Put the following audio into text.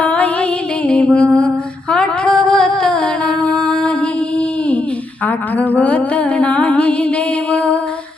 नाही देव, आठवत नाही, आठवत नाही देव.